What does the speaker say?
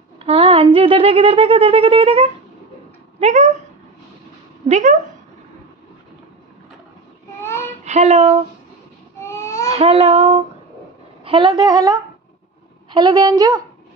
हाँ अंजू इधर देख, इधर देखो, इधर देखो, देखो देखो देखो देखो। Hello hello hello दे, हेलो हेलो दे अंजू।